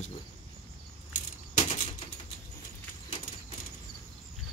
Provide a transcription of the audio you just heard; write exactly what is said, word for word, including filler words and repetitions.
Bro.